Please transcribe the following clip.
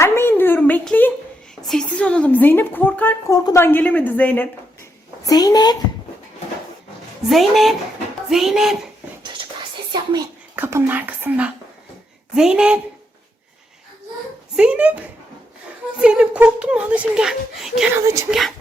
Gelmeyin diyorum, bekleyin. Sessiz olalım. Zeynep korkar, korkudan gelemedi Zeynep. Zeynep. Zeynep. Zeynep. Çocuklar ses yapmayın. Kapının arkasında. Zeynep. Zeynep. Zeynep korktun mu halacığım, gel. Gel halacığım gel.